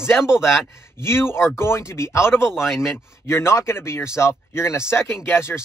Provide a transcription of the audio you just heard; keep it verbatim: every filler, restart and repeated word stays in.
Resemble that, you are going to be out of alignment. You're not gonna be yourself. You're gonna second guess yourself.